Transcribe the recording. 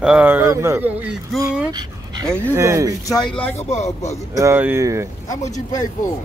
I already know. You gonna eat good, and you gonna be tight like a motherfucker. Oh, yeah. How much you pay for them?